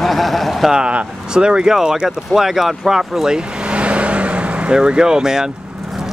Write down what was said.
So there we go. I got the flag on properly. There we go, man.